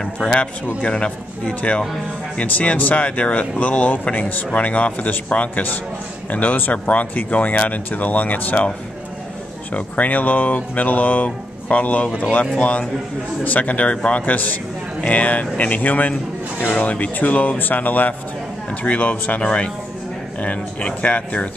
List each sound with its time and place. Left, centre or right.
0.0 s a man's voice: centre; by 8.6 s left
9.8 s a man's voice: left